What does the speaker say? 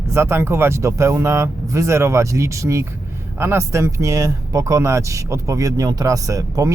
Zatankować do pełna, wyzerować licznik, a następnie pokonać odpowiednią trasę po